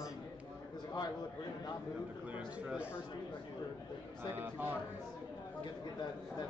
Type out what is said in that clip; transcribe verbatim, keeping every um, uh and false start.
It was like, all right, well, look, we're gonna not move for the After clearing first two, for the stress. first three, like for the second Uh, two turns. Get get that that.